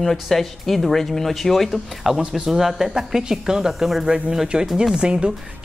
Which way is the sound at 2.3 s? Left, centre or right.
Centre.